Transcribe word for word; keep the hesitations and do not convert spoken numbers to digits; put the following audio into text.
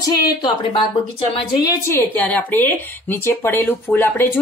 છે. તો આપણે બાગ બગીચામાં જઈએ છીએ ત્યારે આપણે નીચે પડેલું ફૂલ આપણે.